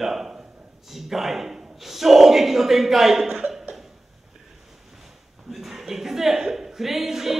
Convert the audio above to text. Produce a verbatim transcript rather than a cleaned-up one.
次回衝撃の展開。いくぜクレイジー。